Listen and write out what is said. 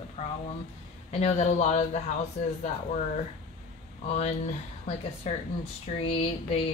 The problem. I know that a lot of the houses that were on like a certain street, they